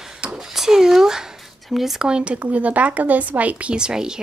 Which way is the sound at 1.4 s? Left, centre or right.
Centre.